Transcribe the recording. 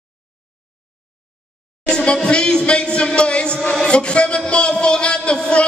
Gentlemen, please make some noise for Clement Marfo and the Front.